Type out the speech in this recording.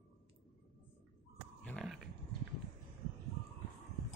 Enak.